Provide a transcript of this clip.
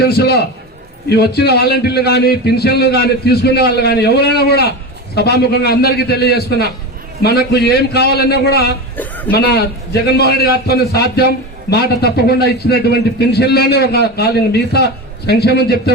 లో ఈ వచ్చిన వాలంటీర్లు కానీ, పెన్షన్లు కానీ తీసుకునే వాళ్ళు కానీ ఎవరైనా కూడా సభాముఖంగా అందరికీ తెలియజేస్తున్నా, మనకు ఏం కావాలన్నా కూడా మన జగన్మోహన్ రెడ్డి గారితోనే సాధ్యం. మాట తప్పకుండా ఇచ్చినటువంటి పెన్షన్లోనే ఒక కాలింగ్ మిగతా సంక్షేమం చెప్తే.